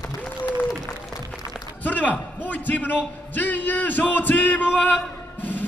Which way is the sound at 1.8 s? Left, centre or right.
Left.